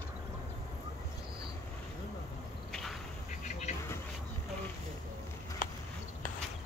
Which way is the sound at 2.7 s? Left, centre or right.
Centre.